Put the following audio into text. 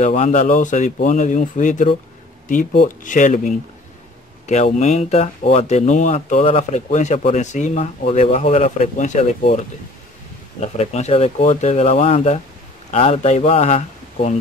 La banda low se dispone de un filtro tipo Shelving que aumenta o atenúa toda la frecuencia por encima o debajo de la frecuencia de corte. La frecuencia de corte de la banda alta y baja con